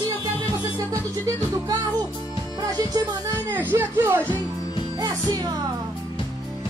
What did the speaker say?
Eu quero ver vocês cantando de dentro do carro pra gente emanar energia aqui hoje, hein? É assim, ó.